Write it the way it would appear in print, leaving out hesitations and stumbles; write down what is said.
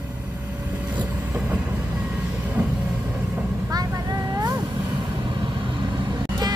ไปไปเลย